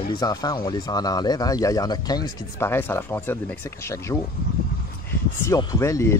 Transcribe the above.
Les enfants, on les en enlève. Hein. Il y en a 15 qui disparaissent à la frontière du Mexique à chaque jour. Si on pouvait les